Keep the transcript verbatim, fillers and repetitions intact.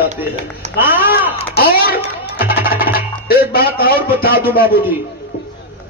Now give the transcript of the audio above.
जाते हैं। और एक बात और बता दूं बाबूजी।